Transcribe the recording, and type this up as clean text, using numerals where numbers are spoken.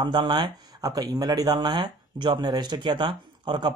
डालना है, आपका ईमेल आईडी डालना है जो आपने रजिस्टर किया था, और आपका।